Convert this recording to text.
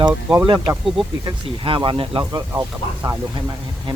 เราพอเริ่มจับคู่ปุ๊บอีกสัก4-5 วันเนี่ยเราก็เอากระบะทรายลงให้